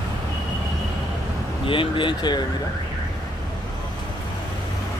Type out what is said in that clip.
Bien, bien chévere, mira.